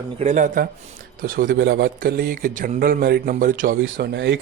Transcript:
નીકળેલા હતા. તો સૌથી પહેલાં વાત કરી લઈએ કે general merit number 2401.